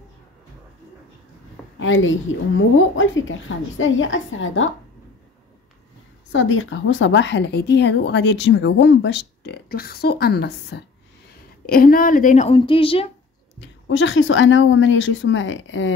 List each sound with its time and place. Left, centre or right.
1.8 s speech: left
6.3 s speech: left
13.6 s speech: left